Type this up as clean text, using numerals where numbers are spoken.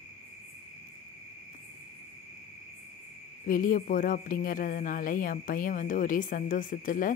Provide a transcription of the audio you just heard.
வெளியே போகிறோம் அப்படிங்கிறதுனால என் பையன் வந்து ஒரே சந்தோஷத்தில்.